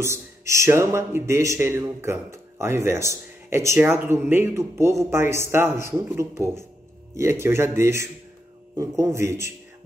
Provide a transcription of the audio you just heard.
Chama e deixa ele num canto. Ao inverso, é tirado do meio do povo para estar junto do povo. E aqui eu já deixo um convite.